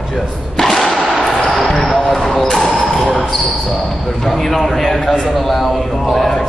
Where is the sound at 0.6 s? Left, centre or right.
Centre.